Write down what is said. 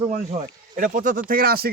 মাংস হয়। এটা 75 থেকে 80।